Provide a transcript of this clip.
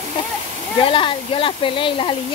Yo las pelé y las aliñé.